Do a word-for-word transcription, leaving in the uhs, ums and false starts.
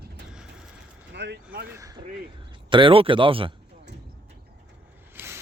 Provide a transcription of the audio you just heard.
Навіть, навіть три. Три роки, да, вже?